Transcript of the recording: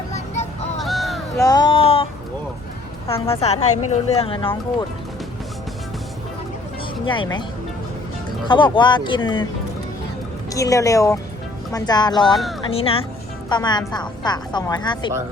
รอ ฟังภาษาไทยไม่รู้เรื่องเลยน้องพูด ชิ้นใหญ่ไหม เขาบอกว่ากิน กินเร็วๆ มันจะร้อน อันนี้นะ ประมาณ250